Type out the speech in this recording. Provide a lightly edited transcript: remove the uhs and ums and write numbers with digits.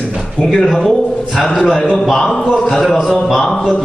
공개를 하고 사람들로 하여금 마음껏 가져가서 마음껏.